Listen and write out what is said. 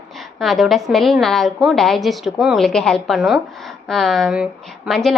அதோட ஸ்மெல் நல்லாயிருக்கும், டைஜஸ்ட்டுக்கும் உங்களுக்கு ஹெல்ப் பண்ணும். மஞ்சள்.